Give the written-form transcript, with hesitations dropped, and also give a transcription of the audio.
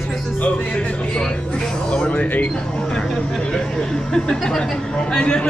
Oh, wait, 8. I know.